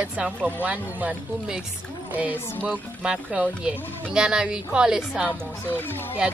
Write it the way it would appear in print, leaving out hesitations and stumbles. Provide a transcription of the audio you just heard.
Some from one woman who makes smoked mackerel here. In Ghana, we call it salmon. So we are